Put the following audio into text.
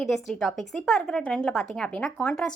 Days 3 topics. இப்போ இருக்கிற ட்ரெண்டில் பார்த்தீங்க அப்படின்னா கான்ட்ராஸ்ட்.